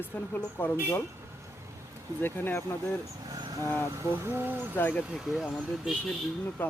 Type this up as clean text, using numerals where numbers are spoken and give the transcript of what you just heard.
স্থান হলো করমজল, যেখানে আপনাদের বহু জায়গা থেকে আমাদের দেশের বিভিন্ন প্রান্ত।